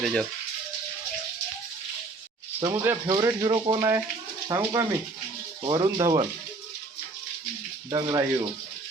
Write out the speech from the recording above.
त्याच्यात. समुद्र favourite hero कोण आहे सांगू का मी? वरुण धवन, डंगरा हिरो.